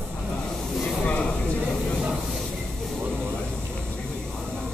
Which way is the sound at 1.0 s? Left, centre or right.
Left.